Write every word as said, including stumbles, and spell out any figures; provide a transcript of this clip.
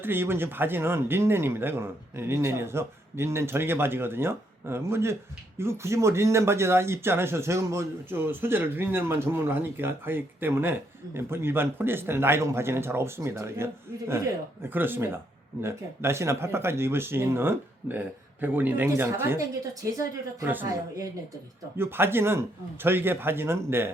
입은 지금 바지는 린넨입니다. 이거는 린넨이어서 린넨 절개 바지거든요. 어, 뭐 이제 이거 굳이 뭐 린넨 바지 다 입지 않으셔도 저희는 뭐 저 소재를 린넨만 전문으로 하니까 하기 때문에 예, 일반 폴리에스테르 나일론 바지는 잘 없습니다. 이게. 이래, 이래요. 네, 그렇습니다. 네. 이렇게. 날씬한 팔팔까지도 입을 수 있는 네, 백원이 이렇게 냉장티. 잡아당겨도 제자리로 다 그렇습니다. 가요. 얘네들이 또. 이 바지는 어. 절개 바지는 네.